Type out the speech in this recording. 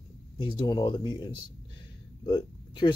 He's doing all the mutants. But curious.